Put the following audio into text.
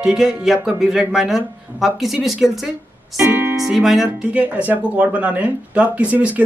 ठीक है, ये आपका B flat minor. आप किसी भी स्केल से सी माइनर, ठीक है, ऐसे आपको कॉर्ड बनाने हैं तो आप किसी भी स्केल।